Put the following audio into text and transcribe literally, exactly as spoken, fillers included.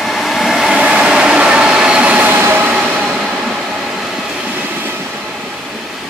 (no speech)